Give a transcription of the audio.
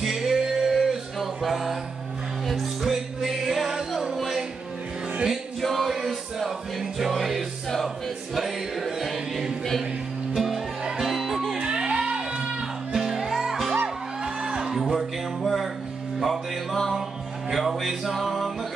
Years go by as quickly as a wink. Enjoy yourself, enjoy yourself. It's later than you think. You work and work all day long. You're always on the go.